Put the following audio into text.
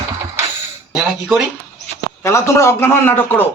এলা কি করি? এলা তোমরা অজ্ঞান হওয়ার নাটক করো।